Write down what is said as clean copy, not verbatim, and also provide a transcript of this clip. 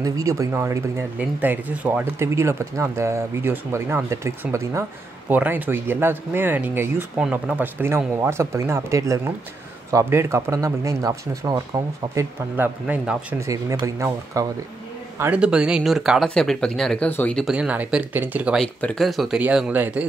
வந்து வீடியோ பார்த்தீங்கன்னா ஆல்ரெடி பார்த்தீங்கன்னா லென்த் ஆயிடுச்சு. ஸோ அடுத்த வீடியோவில் பார்த்தீங்கன்னா அந்த வீடியோஸும் பார்த்தீங்கன்னா அந்த ட்ரிக்ஸும் பார்த்தீங்கன்னா போடுறேன். ஸோ இது எல்லாத்துக்குமே நீங்கள் யூஸ் பண்ணணும் அப்படின்னா ஃபஸ்ட் பார்த்தீங்கன்னா உங்கள் வாட்ஸ்அப் பார்த்தீங்கன்னா அப்டேட்டில் இருக்கணும். ஸோ அப்டேட்டுக்கு அப்புறம் தான் பார்த்தீங்கன்னா இந்த ஆப்ஷன்ஸ்லாம் ஒர்க் ஆகும். ஸோ அப்டேட் பண்ணல அப்படின்னா இந்த ஆப்ஷன்ஸ் எதுவுமே பார்த்தீங்கன்னா ஒர்க் ஆகாது. அடுத்து பார்த்தீங்கன்னா இன்னொரு கடைசி அப்டேட் பார்த்தீங்கன்னா இருக்குது. ஸோ இது பார்த்தீங்கன்னா நிறைய பேருக்கு தெரிஞ்சிருக்க வாய்ப்பு இருக்குது. ஸோ தெரியாதவங்க தான் இது.